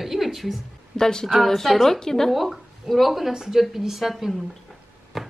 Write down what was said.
И учусь. Дальше делаешь Кстати, уроки, да? Урок у нас идет 50 минут.